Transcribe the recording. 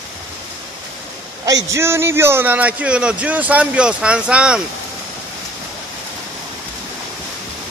はい、12秒79の13秒33。